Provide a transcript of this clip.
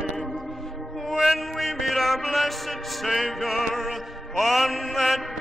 When we meet our blessed Savior on that